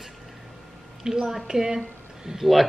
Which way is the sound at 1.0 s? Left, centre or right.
Centre.